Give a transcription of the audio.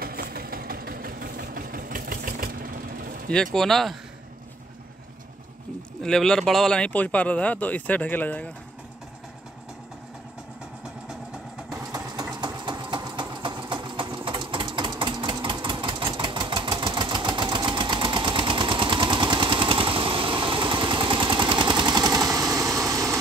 ये कोना लेवलर बड़ा वाला नहीं पहुंच पा रहा था तो इससे ढकेला जाएगा।